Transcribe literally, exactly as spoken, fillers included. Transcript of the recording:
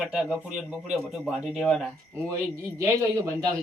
ગફુડીઓ ને બફુડીઓ બધું બાંધી દેવાના. હું એ ઈ જઈ લો, એ તો બંધાવશે.